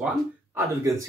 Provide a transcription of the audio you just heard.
1 አድርገን።